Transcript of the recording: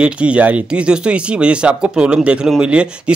की जा रही है। तो इस दोस्तों इसी वजह से आपको प्रॉब्लम देखने को मिली है।